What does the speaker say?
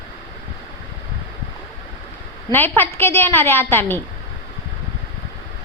नाही फटके देणार आहे आता मी.